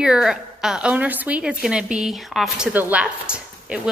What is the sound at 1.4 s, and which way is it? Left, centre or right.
Speech, centre.